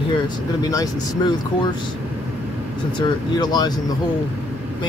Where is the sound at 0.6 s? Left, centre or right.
Centre.